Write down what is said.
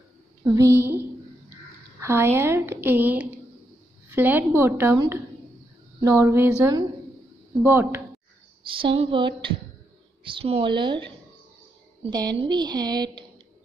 We hired a flat-bottomed Norwegian boat, somewhat smaller than we had.